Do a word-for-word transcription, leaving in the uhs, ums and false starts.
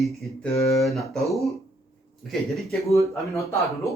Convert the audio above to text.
Kita nak tahu. Okey, jadi cikgu ambil nota dulu.